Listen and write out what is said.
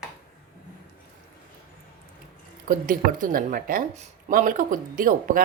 కొద్దిగా పడుతుందన్నమాట. మామూలుగా కొద్దిగా ఉప్పుగా.